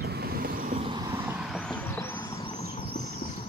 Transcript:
(no speech)